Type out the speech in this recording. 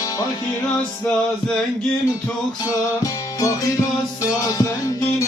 Fakir hasta zengin toksa, fakir hasta zengin.